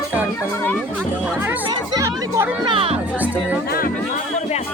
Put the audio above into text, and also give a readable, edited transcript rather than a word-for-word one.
তারপরে হলো দিদা অসুস্থ, অসুস্থ হয়ে পড়লো।